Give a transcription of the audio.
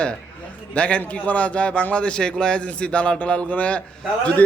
দেখেন কি করা যায় বাংলাদেশে, এগুলো এজেন্সি দালাল টালাল করে যদি।